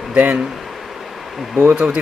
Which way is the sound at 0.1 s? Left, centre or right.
Right.